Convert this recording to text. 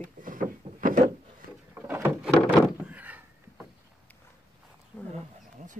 Voilà.